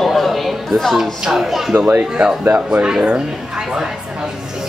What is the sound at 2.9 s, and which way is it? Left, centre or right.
Speech, right.